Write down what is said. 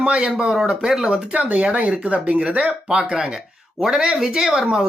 என்பவரோட பேர்ல வந்துட்டு அந்த இடம் இருக்குது அப்படிங்கிறத பாக்குறாங்க. உடனே விஜயவர்மாவுக்கு